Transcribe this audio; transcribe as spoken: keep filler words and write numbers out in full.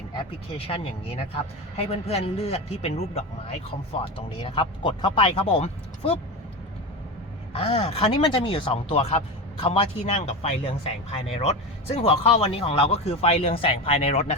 แอปพลิเคชันอย่างนี้นะครับ ให้เพื่อนๆเลือกที่เป็นรูปดอกไม้ Comfort ตรงนี้นะครับ กดเข้าไปครับผมฟึบ อ่าคราวนี้มันจะมีอยู่ สอง ตัวครับคำว่าที่นั่งกับไฟเรืองแสงภายในรถ ซึ่งหัวข้อวันนี้ของเราก็คือไฟเรืองแสงภายในรถนะ